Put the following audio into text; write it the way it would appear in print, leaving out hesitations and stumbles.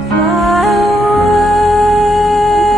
Fly away.